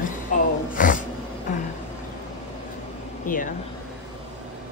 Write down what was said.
Oh. Yeah.